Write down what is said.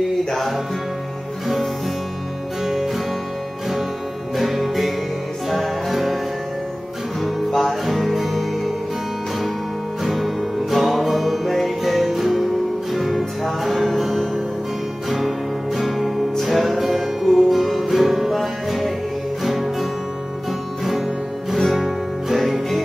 ดำ ไม่มีแสง ไฟ มองไม่เห็น ทาง เธอกลัวหรือไม่ ได้ยิ